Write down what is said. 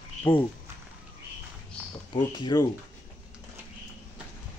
Bo. Kebo Giro.